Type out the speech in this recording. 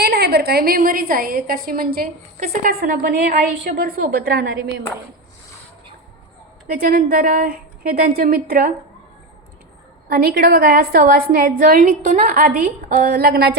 नाही बरं का, हे मेमरीज आहे एक अशी, म्हणजे कसं कसं ना, पण हे आयुष्यभर सोबत राहणारी मेमरी आहे. त्याच्यानंतर हे त्यांचे मित्र आणि इकडं बघा, ह्या सवासण्या आहेत. जळ निघतो ना आधी लग्नाच्या.